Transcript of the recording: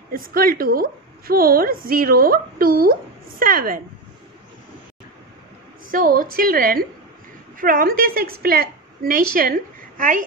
Is equal to 4027. So children, from this explanation, I